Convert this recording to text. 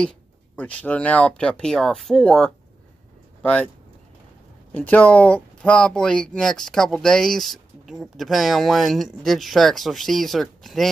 which they're now up to PR4, but until probably next couple days, depending on when Digitrax receives their